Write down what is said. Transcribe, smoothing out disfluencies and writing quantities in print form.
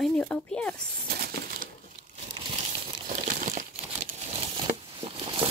My new LPS.